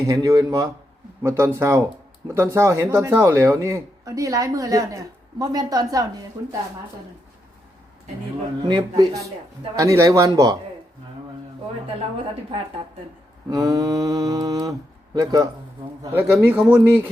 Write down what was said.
เห็นอยู่เห็นบ่มาตอนเช้ามาตอนเช้าเห็นตอนเช้าแล้วนี่ เอาดีหลายมือแล้วเนี่ยบ่แม่นตอนเช้านี่คุณตามาตอนนั้นอันนี้ นี่ หลายวันแล้วแต่ว่า อันนี้หลายวันบ่ เออ หลายวันแล้ว โอ้ยแต่เราว่าทันผ่าตัดตอน อืมแล้วก็มีข้อมูลมี